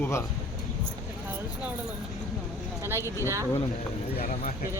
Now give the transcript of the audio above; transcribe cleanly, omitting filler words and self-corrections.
ಚೆನ್ನಾಗಿದ್ದೀರಾ?